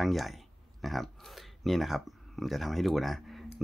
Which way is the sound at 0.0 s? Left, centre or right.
Centre.